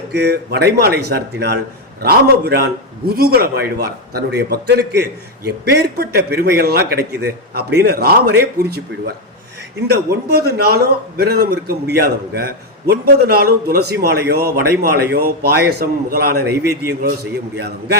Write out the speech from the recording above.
வடைமாலை சார்த்தினால் ராமபிரான் குதூகலமாயிடுவார். தன்னுடைய பக்தனுக்கு எப்பேற்பட்ட பெருமைகள்லாம் கிடைக்குது அப்படின்னு ராமரே பூரிச்சு போயிடுவார். இந்த 9 நாளும் விரதம் இருக்க முடியாதவங்க 9 நாளும் துளசி மாலையோ வடை மாலையோ பாயசம் முதலான நைவேத்தியங்களோ செய்ய முடியாதவங்க.